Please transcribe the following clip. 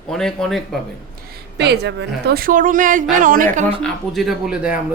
অনেক অনেক পাবেন, পেয়ে যাবেন। তো শোরুমে আসবেন, অনেক এখন আপু যেটা বলে দেয় আমরা।